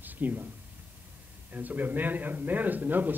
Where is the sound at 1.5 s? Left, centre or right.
Right.